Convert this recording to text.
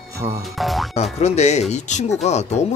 그런데 이 친구가 너무